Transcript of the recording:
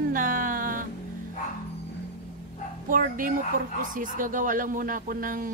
Na for demo purposes, gagawa lang muna ako ng